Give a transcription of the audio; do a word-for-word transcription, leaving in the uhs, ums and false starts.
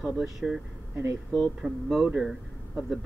Publisher and a full promoter of the.